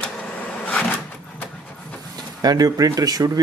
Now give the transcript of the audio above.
And your printer should be